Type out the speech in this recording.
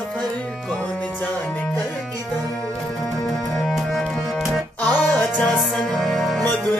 सफर कौन जाने कल किधर। आजा सनम मधुर।